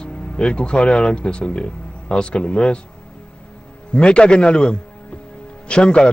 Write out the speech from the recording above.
Երկու քարի արանքն ես ընկել, հասկանում ես։ Մեկա գնալու եմ։ Չեմ կարա։